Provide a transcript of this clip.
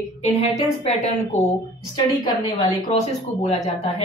Inheritance pattern को study करने वाले क्रॉसेस को बोला जाता है।